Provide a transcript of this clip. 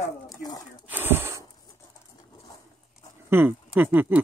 Out of the fumes here.